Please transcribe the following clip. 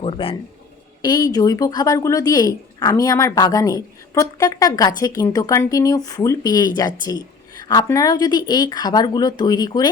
করবেন। এই জৈব খাবারগুলো দিয়েই আমি আমার বাগানের প্রত্যেকটা গাছে কিন্তু কন্টিনিউ ফুল পেয়েই যাচ্ছি। আপনারাও যদি এই খাবারগুলো তৈরি করে।